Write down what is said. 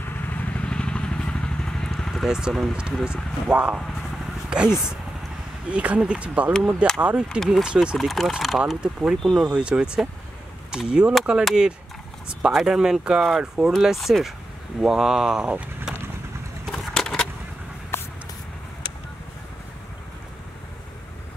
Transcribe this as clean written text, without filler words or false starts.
তো গাইস চলো নেক্সট কি রয়েছে। ওয়াও গাইস, এখানে দেখছি বালুর মধ্যে আরও একটি ভিভেক্স রয়েছে, দেখতে পাচ্ছি বালুতে পরিপূর্ণ হয়ে রয়েছে। ইয়েলো কালারের Spiderman card four লাইসের। Wow.